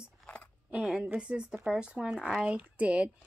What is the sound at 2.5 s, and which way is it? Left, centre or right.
Speech, right.